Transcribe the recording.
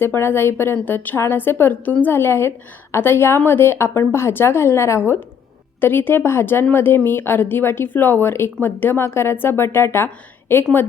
कच्चेपणा जाईपर्यंत छान असे परतून झाले आहेत. आता यामध्ये आपण भाज्या घालणार आहोत. तर इथे भाज्यांमध्ये मी अर्धी वाटी फ्लॉवर, एक मध्यम आकाराचा बटाटा, एक